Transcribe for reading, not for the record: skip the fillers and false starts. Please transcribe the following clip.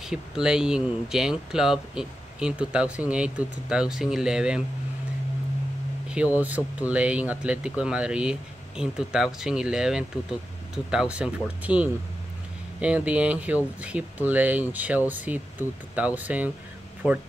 He played in Genk Club in 2008 to 2011. He also played in Atletico Madrid in 2011 to 2014. And the end, he played in Chelsea to 2014.